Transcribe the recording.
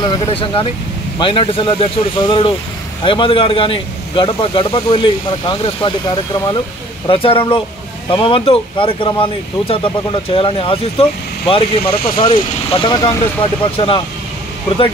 వెంకటేశం కానీ, minority cell అధ్యక్షుడు సోదరుడు అహ్మద్ గారు కానీ గడప గడపకు వెళ్ళి మన కాంగ్రెస్ పార్టీ కార్యక్రమాలు ప్రచారంలో తమ వంతు కార్యక్రమాన్ని తూచా తప్పకుండా చేయాలని ఆశిస్తూ వారికి మరొకసారి పట్టణ కాంగ్రెస్ పార్టీ పక్షాన కృతజ్ఞ.